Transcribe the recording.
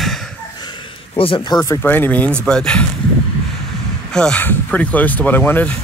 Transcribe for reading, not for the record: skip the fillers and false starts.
Wasn't perfect by any means, but pretty close to what I wanted.